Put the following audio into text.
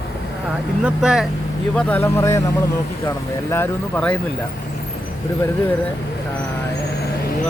ഇന്നത്തെ യുവതലമുറയെ നമ്മൾ നോക്കിക്കാണുന്നത്, എല്ലാവരും ഒന്നും പറയുന്നില്ല, ഒരു പരിധിവരെ യുവ.